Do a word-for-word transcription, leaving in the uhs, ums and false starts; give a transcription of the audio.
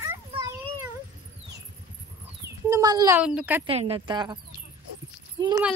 ಒಂದು ಮಲ್ಲ ಒಂದು ಕತೆ ಉಂಡತ ಒಂದು ಮಲ್ಲ.